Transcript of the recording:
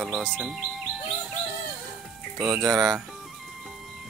ভালো আছেন। তো যারা